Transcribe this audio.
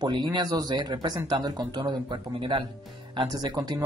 Polilíneas 2D representando el contorno de un cuerpo mineral. Antes de continuar,